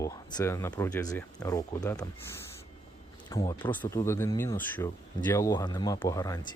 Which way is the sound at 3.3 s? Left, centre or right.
Centre.